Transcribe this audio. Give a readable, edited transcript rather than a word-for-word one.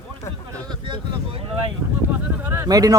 Made in.